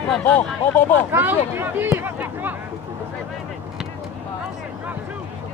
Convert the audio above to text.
Come on, ball, ball, ball, ball. Go, deep.